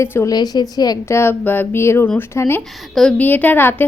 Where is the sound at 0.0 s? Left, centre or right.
Left.